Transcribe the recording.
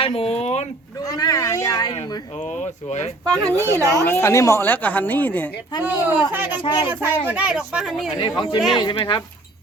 หมุน ดูหน้ายายเหมือน โอ้สวย ป้าฮันนี่เหรอ อันนี้เหมาะแล้วกับฮันนี่เนี่ย ฮันนี่เหมาะ ใช่กางเกงใส่ก็ได้ดอกป้าฮันนี่ อันนี้ของจิมมี่ใช่ไหมครับ